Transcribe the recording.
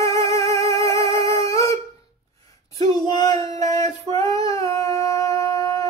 To one last ride.